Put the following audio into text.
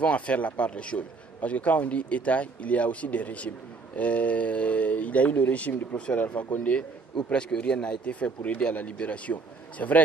À faire la part des choses. Parce que quand on dit État, il y a aussi des régimes. Il y a eu le régime du professeur Alpha Condé où presque rien n'a été fait pour aider à la libération. C'est vrai.